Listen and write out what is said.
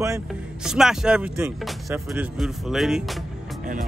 Button, smash everything except for this beautiful lady. And